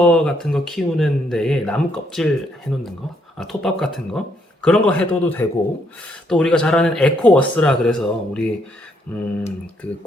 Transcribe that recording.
같은 거 키우는 데에 나무 껍질 해놓는 거, 톱밥 같은 거 그런 거 해둬도 되고, 또 우리가 잘 아는 에코어스라 그래서 우리 그